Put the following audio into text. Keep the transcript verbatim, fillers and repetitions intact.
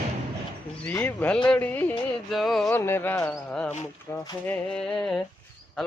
જી ભલડી John Ram કહે.